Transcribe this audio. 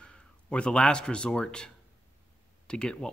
or the last resort to get what